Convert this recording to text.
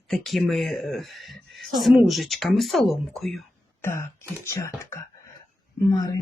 Такими смужечками, соломкою. Так, дівчатка.